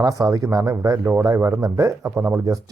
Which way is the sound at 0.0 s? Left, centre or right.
Right.